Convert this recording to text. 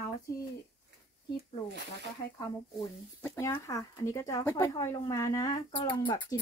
ที่ปลูกแล้วก็ให้ความอบอุ่นเนี่ยค่ะ อันนี้ก็จะห้อยๆลงมานะ ก็ลองแบบจิน